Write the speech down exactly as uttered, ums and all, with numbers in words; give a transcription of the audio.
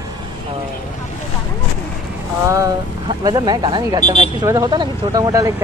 आ, हाँ, मतलब मैं गाना नहीं गाता, मैं एक्चुअली मतलब होता है ना कि छोटा मोटा लाइक।